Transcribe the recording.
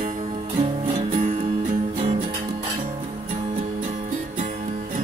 (no speech)